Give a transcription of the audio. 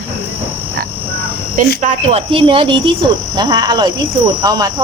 เป็นปลาจวดที่เนื้อดีที่สุดนะคะ อร่อยที่สุดเอามาทอด